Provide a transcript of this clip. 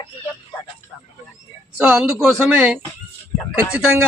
So అందుకోసమే ఖచ్చితంగా.